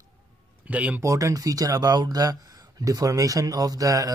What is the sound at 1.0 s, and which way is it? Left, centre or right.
Speech, right.